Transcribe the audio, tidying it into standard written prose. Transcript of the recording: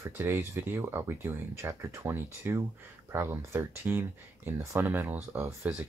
For today's video, I'll be doing chapter 22, problem 13 in the Fundamentals of Physics.